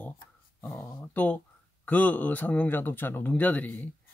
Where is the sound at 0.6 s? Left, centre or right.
Left.